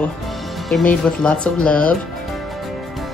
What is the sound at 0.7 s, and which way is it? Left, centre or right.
Speech, centre.